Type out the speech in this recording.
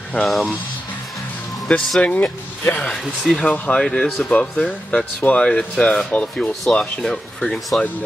This thing, yeah, you see how high it is above there? That's why it all the fuel sloshing out and friggin' sliding